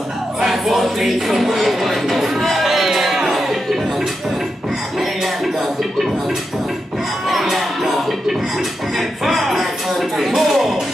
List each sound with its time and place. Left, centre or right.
0.4 s music: centre
7.2 s music: centre